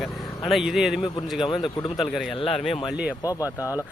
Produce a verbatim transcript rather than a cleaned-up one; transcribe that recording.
ஆனால் இது எதுவுமே புரிஞ்சுக்காம இந்த குடும்பத்தில் இருக்கிற எல்லாருமே மல்லி எப்போ பார்த்தாலும்.